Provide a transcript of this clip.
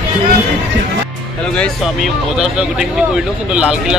Hello' guys, আমি বজাৰ চজাৰ গোটেইখিনি কৰিলোঁ, কিন্তু লালকিল্লা।